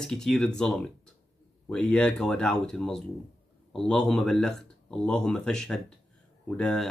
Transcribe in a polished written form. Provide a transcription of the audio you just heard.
كتير اتظلمت، وإياك ودعوة المظلوم. اللهم بلغت، اللهم فاشهد. وده.